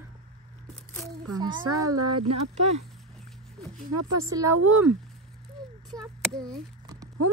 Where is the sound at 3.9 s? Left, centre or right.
Right.